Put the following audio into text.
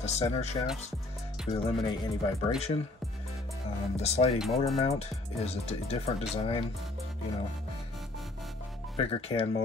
The center shafts to eliminate any vibration. The sliding motor mount is a different design, you know, bigger can motor.